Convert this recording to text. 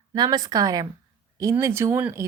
നമസ്കാരം. ഇന്ന് ജൂൺ